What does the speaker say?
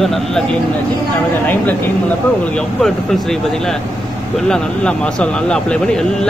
நல்லா க்ளீன் பண்ணியாச்சு. நம்ம இந்த லைமில் க்ளீன் பண்ணப்போ உங்களுக்கு எவ்வளோ டிஃப்ரென்ஸ் இருக்குது பார்த்தீங்களா? எல்லாம் நல்லா மசாலா நல்லா அப்ளை பண்ணி எல்லாம்.